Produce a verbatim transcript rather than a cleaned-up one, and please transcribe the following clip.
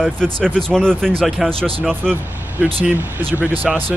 If it's, if it's one of the things I can't stress enough of, your team is your biggest asset.